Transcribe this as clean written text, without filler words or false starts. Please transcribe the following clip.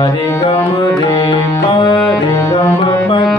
रे ग म रे पा रे ग म प।